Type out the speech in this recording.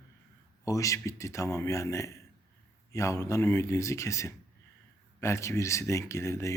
O iş bitti, tamam, yani yavrudan ümidinizi kesin. Belki birisi denk gelir de.